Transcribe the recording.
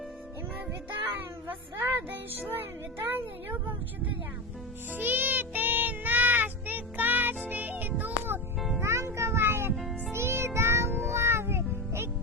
І ми вітаємо вас радо і шлем вітання любим вчителям. Вчитель наш, ти каші іду, нам говорять всі дороги.